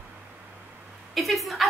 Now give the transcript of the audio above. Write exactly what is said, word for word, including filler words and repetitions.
If it's not,